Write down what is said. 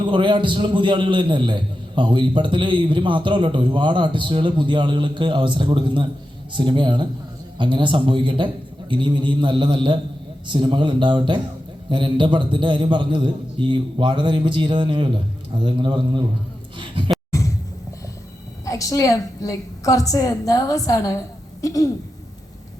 കുറേ ആർട്ടിസ്റ്റുകളും പുതിയ ആളുകൾ തന്നെയല്ലേ? ഈ പടത്തിൽ ഇവർ മാത്രമല്ല കേട്ടോ, ഒരുപാട് ആർട്ടിസ്റ്റുകൾ പുതിയ ആളുകൾക്ക് അവസരം കൊടുക്കുന്ന സിനിമയാണ്. അങ്ങനെ സംഭവിക്കട്ടെ. ഇനിയും ഇനിയും നല്ല നല്ല സിനിമകൾ ഉണ്ടാവട്ടെ. ഞാൻ എന്റെ പടത്തിന്റെ കാര്യം പറഞ്ഞത് ഈ വാഴ നനയുമ്പോൾ ചീര നനയുമല്ലോ, അതങ്ങനെ പറഞ്ഞതേ ഉള്ളൂ. ആക്ച്വലി ലൈക്ക് കുറച്ച് നെർവസ് ആണ്.